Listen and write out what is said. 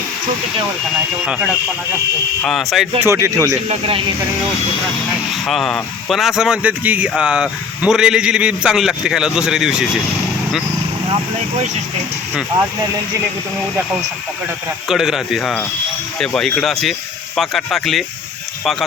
छोटे ठेवल का नाही तेवढं कडकपणा जास्त. हां, साईज छोटी ठेवले. शिल्लक राहिली तरी व्यवस्थित राहते नाही. हां हां पण असं म्हणतात की मुरलेली जिलेबी चांगली लागते खायला दुसऱ्या दिवशीची. हं? आणि आपलं एक वैशिष्ट्य आहे, आज नेलेली जिलेबी तुम्ही उद्या खाऊ शकता, कडक राहते. कडक राहते. हां, हे पहा, इकडं असे पाकात टाकले, पाकात.